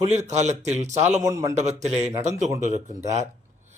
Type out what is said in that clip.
குளிர்காலத்தில் சாலமோன் மண்டபத்திலே நடந்து கொண்டிருக்கின்றார்.